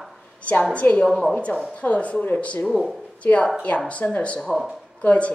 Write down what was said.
想借由某一种特殊的植物就要养生的时候，各位请。